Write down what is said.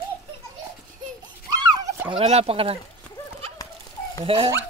पकड़ा, पकड़ा।